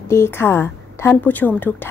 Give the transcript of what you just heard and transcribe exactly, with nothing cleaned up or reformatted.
ดีค่ะ ท่านผู้ชมทุก